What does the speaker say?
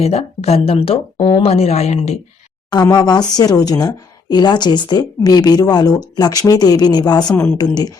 మీద గంధంతో ఓం అని రాయండి. అమావాస్య రోజున ఇలా చేస్తే మీ బీరువాలో లక్ష్మీదేవి నివాసం ఉంటుంది.